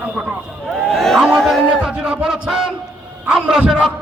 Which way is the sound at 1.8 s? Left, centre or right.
Centre.